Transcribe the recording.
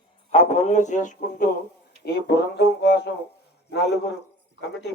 ఆ పనులు చేసుకుంటూ ఈ బృందం కోసం నలుగురు కమిటీ.